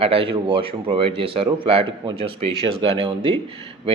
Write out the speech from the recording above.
Attached washroom provide చేశారు. Flat కొంచెం స్పేషియస్గానే ఉంది.